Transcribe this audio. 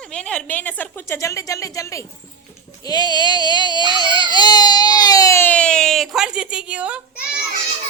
બેને બેને સરખું જ છે. જલ્દી જલ્દી જલ્દી. એ એ એ એ એ એ, કોણ જીતી ગયું?